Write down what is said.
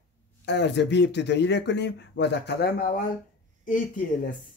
ارزیابی ابتدایی را کنیم و در قدم اول ATLS.